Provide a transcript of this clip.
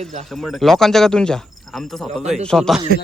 100%. लोकांच्या का तुमच्या? आमचं स्वतःच आहे. स्वतः.